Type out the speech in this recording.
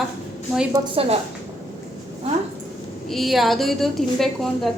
ಮೈ ಬಗ್ಸಲ್ಲ. ಈ ಅದು ಇದು ತಿನ್ನಬೇಕು ಅಂತ.